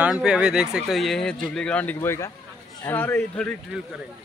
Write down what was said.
Ground पे अभी देख सकते हो, ये है जुबली ग्राउंड डिगबोई का। सारे इधर ही ड्रिल करेंगे।